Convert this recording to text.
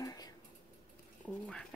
Ooh,